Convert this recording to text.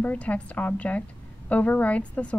Text object overwrites the source.